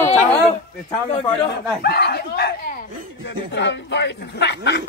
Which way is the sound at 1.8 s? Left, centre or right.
Left.